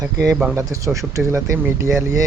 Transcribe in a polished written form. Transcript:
থাকে বাংলাদেশ 64 জেলাতে মিডিয়া নিয়ে।